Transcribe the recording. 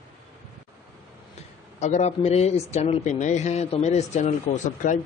अगर आप मेरे इस चैनल पे नए हैं तो मेरे इस चैनल को सब्सक्राइब।